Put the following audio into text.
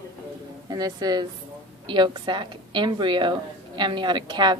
And this is yolk sac, embryo, amniotic cavity.